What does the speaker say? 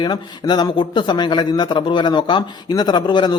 ചെയ്യണം. എന്നാൽ നമുക്ക് ഒട്ടും സമയം കളയാതെ ഇന്നത്തെ റബ്ബർ വില നോക്കാം. ഇന്നത്തെ റബ്ബർ വില.